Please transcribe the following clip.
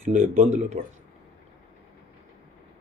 ఎన్నో ఇబ్బందులు పడుతుంది.